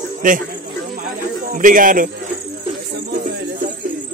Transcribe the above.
Deh. Obrigado.